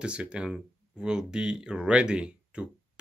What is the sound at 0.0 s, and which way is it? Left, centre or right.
Speech, right.